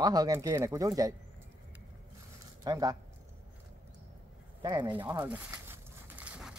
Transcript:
Hơn em kia này cô chú anh chị. Phải không ta? Chắc em này nhỏ hơn nè.